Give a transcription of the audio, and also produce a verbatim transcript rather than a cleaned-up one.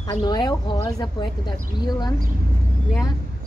A Noel Rosa, poeta da Vila, né?